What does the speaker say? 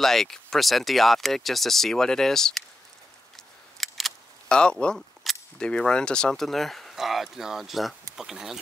Present the optic just to see what it is. Oh, well, did we run into something there? No, just No. Fucking hands.